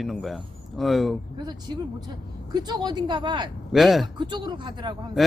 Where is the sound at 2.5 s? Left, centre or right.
Centre.